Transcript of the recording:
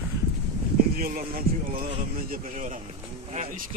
Endi yo'llardan shu odam bilan gaplashaveraman. Ha, ish.